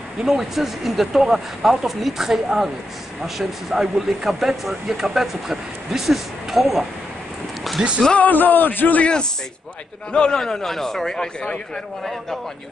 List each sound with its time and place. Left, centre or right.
0.2 s speech: centre
7.8 s speech: right
8.2 s a man's voice: left
10.1 s a man's voice: centre
12.0 s speech: centre